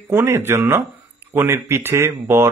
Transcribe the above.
কনের জন্য কনের পিঠে বর।